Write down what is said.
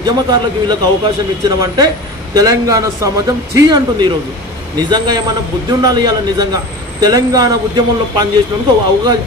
ఉద్యమకారులకు వీళ్ళకి అవకాశం ఇచ్చినామంటే తెలంగాణ సమాజం చీ అంటుంది. ఈరోజు నిజంగా ఏమన్నా బుద్ధి ఉండాలి ఇవాళ. నిజంగా తెలంగాణ ఉద్యమంలో పనిచేసినందుకు.